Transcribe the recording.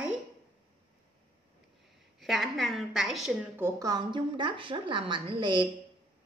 Khả năng tái sinh của con giun đất rất là mạnh liệt.